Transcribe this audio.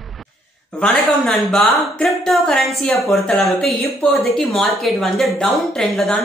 வணக்கம் நண்பா. கிரிப்டோ கரன்சியை பொறுத்தளவுக்கு இப்போதைக்கு மார்க்கெட் வந்து டவுன் ட்ரெண்ட்ல தான்.